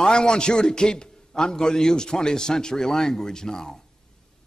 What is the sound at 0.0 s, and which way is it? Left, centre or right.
A man's voice, left.